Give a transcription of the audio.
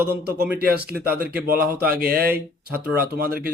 তদন্ত কমিটি আসলে তাদেরকে বলা হতো আগে, এই ছাত্ররা, তোমাদেরকে।